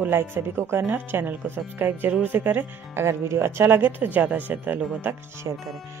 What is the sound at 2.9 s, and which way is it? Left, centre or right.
Speech, right.